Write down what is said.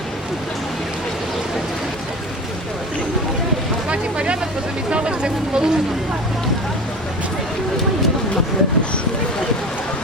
В хаті порядок, позамітала все як положено.